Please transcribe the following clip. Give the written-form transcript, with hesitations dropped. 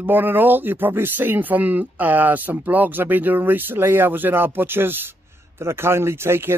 Morning all. You've probably seen from some blogs I've been doing recently. I was in our butchers that are kindly taking.